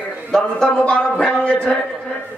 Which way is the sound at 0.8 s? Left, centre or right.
Left.